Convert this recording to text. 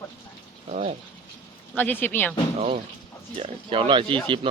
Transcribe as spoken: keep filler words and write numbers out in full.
โอ้ย ร้อยสี่สิบอีหยัง เอาเดี๋ยวร้อยสี่สิบเนาะ